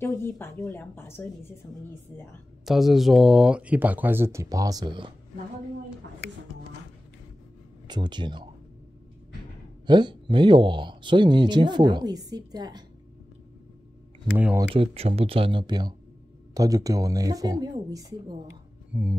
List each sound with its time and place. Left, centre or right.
0.0 s a woman's voice: centre
2.6 s speech: centre; by 5.1 s right
7.8 s speech: centre
9.8 s speech: centre
14.3 s speech: centre
14.8 s speech: right
18.9 s speech: centre